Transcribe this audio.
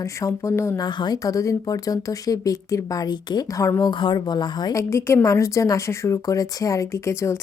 সম্পন্ন না হয় ততদিন পর্যন্ত সেই ব্যক্তির বাড়িকে ধর্মঘর বলা হয়। একদিকে মানুষজন আসা শুরু করেছে, আরেকদিকে চলছে।